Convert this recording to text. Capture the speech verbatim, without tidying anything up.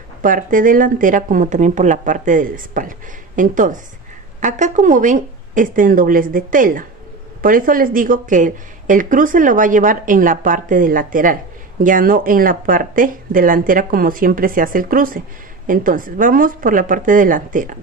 Parte delantera como también por la parte de la espalda. Entonces, acá como ven, está en doblez de tela. Por eso les digo que el cruce lo va a llevar en la parte del lateral, ya no en la parte delantera como siempre se hace el cruce. Entonces, vamos por la parte delantera.